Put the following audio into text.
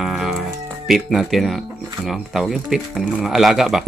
Pet natin na ano ang tawag yun? Pet? Ano mga alaga ba?